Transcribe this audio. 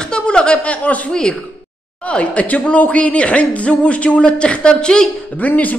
خطب ولا غيبقى يقرص فيك. اي تبلوكيني حين تزوجتي ولا تخطبتي. بالنسبة.